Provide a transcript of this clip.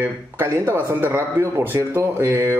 Calienta bastante rápido, por cierto.